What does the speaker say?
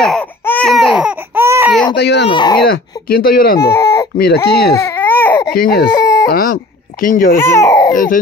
¿Quién está ahí? ¿Quién está llorando? Mira, ¿quién está llorando? Mira, ¿quién es? ¿Quién es? ¿Ah? ¿Quién llora? Ese.